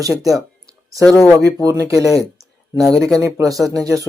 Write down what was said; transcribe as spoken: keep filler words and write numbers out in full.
आवश्यक त्या सर्व बाबी पूर्ण केल्या आहेत. नागरिकांनी प्रशासनाच्या.